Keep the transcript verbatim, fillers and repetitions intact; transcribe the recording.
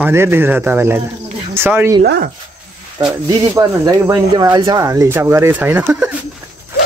अँध्यारो देख्छ तपाईँलाई त। सरी ल, तर दिदी पर्नुहुन्छ कि बहिनी चाहिँ अहिलेसम्म हामीले हिसाब गरेको छैन।